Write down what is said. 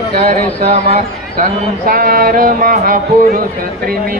कर सम संसार महापुरुष त्रिमि।